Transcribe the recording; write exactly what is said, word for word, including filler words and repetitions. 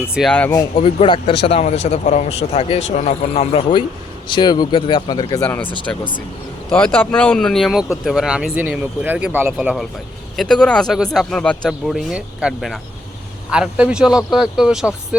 বলছি আর এবং অভিজ্ঞ ডাক্তারের সাথে আমাদের সাথে পরামর্শ থাকে, শরণাপন্ন আমরা হই, সেই অভিজ্ঞতা দিয়ে আপনাদেরকে জানানোর চেষ্টা করছি। তো হয়তো আপনারা অন্য নিয়মও করতে পারেন, আমি যে নিয়মে করি আর কি ভালো ফলাফল পাই। এতে করে আশা করছি আপনার বাচ্চা বোর্ডিংয়ে কাটবে না। আরেকটা বিষয় লক্ষ্য রাখতে হবে, সবচেয়ে।